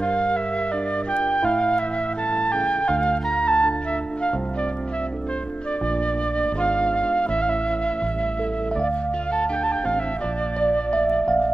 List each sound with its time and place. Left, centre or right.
0.1 s music: left
6.4 s music: left
9.4 s music: left
10.6 s flute: left